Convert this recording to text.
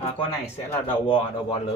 Con này sẽ là đầu bò lớn.